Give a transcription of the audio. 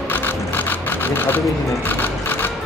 이제 다듬이시네.